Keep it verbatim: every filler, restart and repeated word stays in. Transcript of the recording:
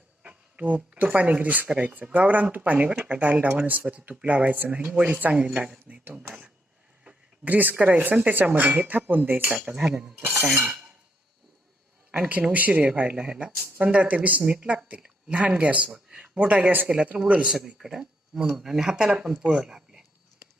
तूप तुपाने ग्रीस करायचं, गावरान तुपाने बरं का, डालडा वनस्पती तूप लावायचं नाही, वडी चांगली लागत नाही तोंडाला. ग्रीस करायचं आणि त्याच्यामध्ये हे थापून द्यायचं. आता झाल्यानंतर चांगलं आणखीन उशीर आहे व्हायला ह्याला, पंधरा ते वीस मिनिट लागतील लहान गॅसवर. मोठा गॅस केला तर उडल सगळीकडं म्हणून, आणि हाताला पण पोळलं आपल्या.